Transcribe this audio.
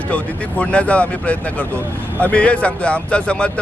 होती, ती खोडण्याचा आम्ही प्रयत्न करतो. आम्ही हे सांगतोय, आमचा समाज तर.